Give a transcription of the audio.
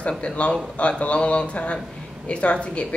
Something long, like a long, long time, it starts to get